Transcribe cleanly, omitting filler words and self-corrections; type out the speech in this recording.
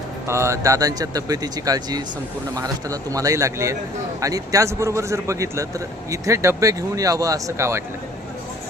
दादांच्या तब्येतीची काळजी संपूर्ण महाराष्ट्राला, तुम्हालाही लागली आहे आणि त्याचबरोबर जर बघितलं तर इथे डबे घेऊन यावं असं का वाटलं?